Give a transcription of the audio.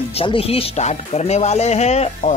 जल्द ही स्टार्ट करने वाले हैं। और।